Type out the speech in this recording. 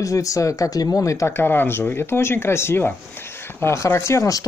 Используется как лимонный, так и оранжевый. Это очень красиво. Характерно, что